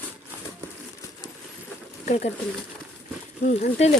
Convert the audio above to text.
ఇక్కడ కడుతున్నా. అంతేలే.